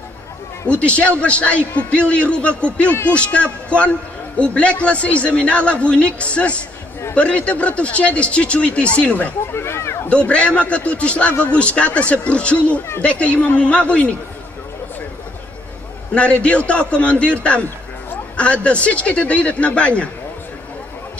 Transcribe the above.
Отишел баща и купил и руба, купил пушка, кон, облекла се и заминала войник с първите братовчеди, с чичовите и синове. Добре, ама като отишла във войската се прочуло дека има мома войник. Наредил то командир там, а да всичките да идат на баня.